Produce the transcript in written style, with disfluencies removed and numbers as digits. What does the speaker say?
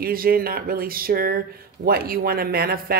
Not really sure what you want to manifest.